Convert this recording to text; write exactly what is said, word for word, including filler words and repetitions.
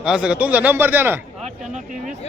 असं का? तुमचा नंबर द्या ना. अठ्ठ्याण्णव तेवीस.